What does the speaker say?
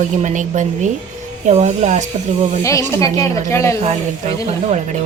ಹೋಗಿ ಮನೆಗೆ ಬಂದ್ವಿ. ಯಾವಾಗಲೂ ಆಸ್ಪತ್ರೆಗೆ ಹೋಗಿ ಬಂದ ತಕ್ಷಣ ಮನೆ ಹೊರಗಡೆ ಕಾಲು ತೊಳ್ಕೊಂಡು ಒಳಗಡೆ.